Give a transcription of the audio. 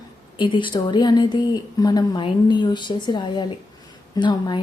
ఇది స్టోరీ అనేది మనం మైండ్ని యూజ్ చేసి రాయాలి. నా మైండ్.